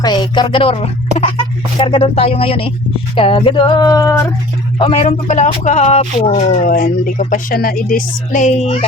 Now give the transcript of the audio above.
Okay, kargador. Kargador tayo ngayon eh. Kargador! Oh, mayroon pa pala ako kahapon. Hindi ko pa siya na i-display.